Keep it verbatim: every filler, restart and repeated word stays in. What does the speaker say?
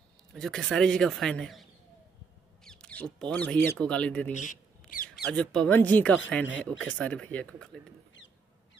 जो खेसारी जी का फ़ैन है वो पवन भैया को गाली दे दिए, और जो पवन जी का फ़ैन है वो खेसारी भैया को गाली दे दिए।